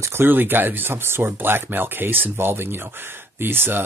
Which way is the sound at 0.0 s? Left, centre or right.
Right.